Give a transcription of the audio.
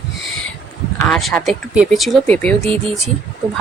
আর সাথে একটু পেঁপে ছিল, পেঁপেও দিয়ে দিয়েছি। তো।